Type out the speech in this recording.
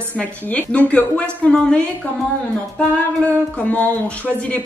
Se maquiller. Donc où est-ce qu'on en est, comment on en parle, comment on choisit les